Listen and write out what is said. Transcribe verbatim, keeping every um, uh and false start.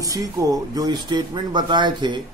उसी को जो स्टेटमेंट बताए थे।